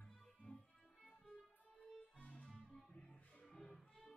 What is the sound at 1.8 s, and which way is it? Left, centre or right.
Music, left.